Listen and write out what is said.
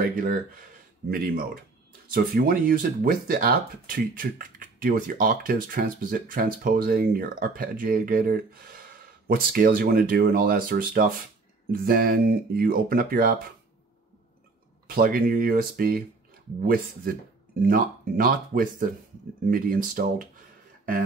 Regular MIDI mode. So if you want to use it with the app to deal with your octaves, transposing, your arpeggiator, what scales you want to do and all that sort of stuff, then you open up your app, plug in your USB with the not with the MIDI installed,